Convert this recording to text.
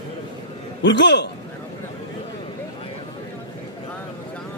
ఉరుకు.